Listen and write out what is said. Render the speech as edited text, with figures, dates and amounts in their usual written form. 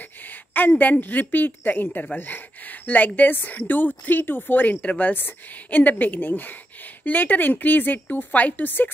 And then repeat the interval. Like this, do 3 to 4 intervals in the beginning. Later increase it to 5 to 6.